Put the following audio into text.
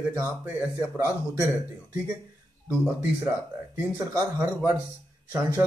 जहां पे ऐसे अपराध होते रहते हो, ठीक है। और तीसरा आता है, केंद्र सरकार हर वर्ष सांसद।